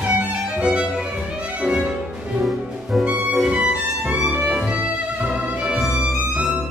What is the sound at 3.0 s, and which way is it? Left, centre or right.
Music, centre.